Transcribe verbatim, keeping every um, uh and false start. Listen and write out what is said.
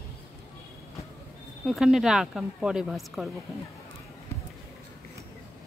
ওখানে রাখ, আমি পরে ভাঁজ করবো ওখানে।